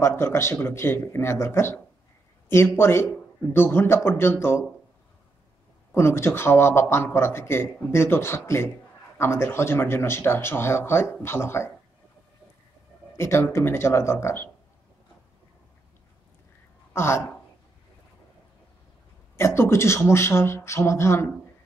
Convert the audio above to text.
দরকার সেগুলো খেয়ে নেওয়া দরকার। এরপরে 2 ঘন্টা পর্যন্ত কোনো কিছু খাওয়া বা পান করা থেকে বিরত থাকলে আমাদের হজমের জন্য সেটা সহায়ক হয়, ভালো হয়। এটাও একটু মেনে চলার দরকার। আর এত কিছু সমস্যার সমাধান।